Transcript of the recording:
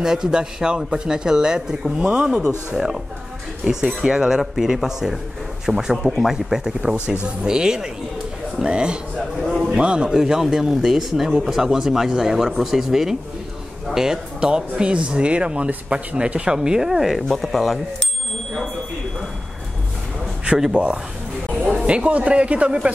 Patinete da Xiaomi, patinete elétrico, mano do céu. Esse aqui é a galera pira, hein, parceiro? Deixa eu mostrar um pouco mais de perto aqui pra vocês verem, né? Mano, eu já andei num desse, né? Vou passar algumas imagens aí agora pra vocês verem. É topzera, mano, esse patinete. A Xiaomi é... bota pra lá, viu? Show de bola. Encontrei aqui também, pessoal.